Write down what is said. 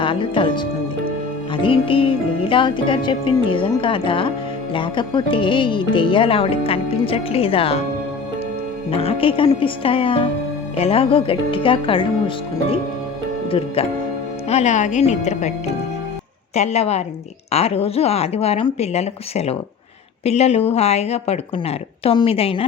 తలుచుకుంది. అదేంటి, లీలావతి గారు చెప్పింది నిజం కాదా? లేకపోతే ఈ దెయ్యాలు ఆవిడకి కనిపించట్లేదా? నాకే కనిపిస్తాయా? ఎలాగో గట్టిగా కళ్ళు మూసుకుంది దుర్గా. అలాగే నిద్ర పట్టింది. తెల్లవారింది. ఆ రోజు ఆదివారం, పిల్లలకు సెలవు. పిల్లలు హాయిగా పడుకున్నారు. 9 అయినా.